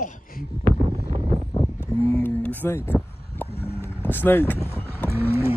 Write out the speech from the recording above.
Snake. Snake.